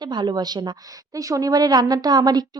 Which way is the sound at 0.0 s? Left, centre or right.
Right.